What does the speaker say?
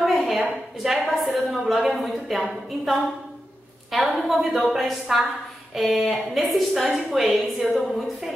A Hair já é parceira do meu blog há muito tempo, então ela me convidou para estar nesse stand com eles e eu tô muito feliz.